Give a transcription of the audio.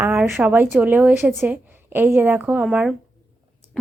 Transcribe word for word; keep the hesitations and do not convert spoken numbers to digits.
আর সবাই চলেও এসেছে। এই যে দেখো আমার।